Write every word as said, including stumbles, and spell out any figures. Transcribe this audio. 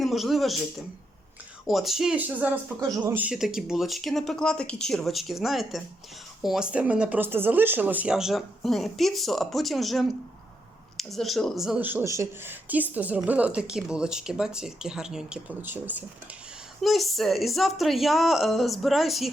Неможливо жити. От, ще я ще зараз покажу вам ще такі булочки напекла, такі червочки, знаєте. Ось це в мене просто залишилось, я вже м, піцу, а потім вже залишила, залишила ще тісто, зробила отакі булочки. Бачите, які гарненькі вийшли. Ну і все. І завтра я е, збираюсь їхати.